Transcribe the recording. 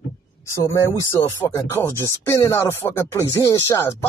So, man, we saw a fucking car just spinning out of fucking place, hearing shots.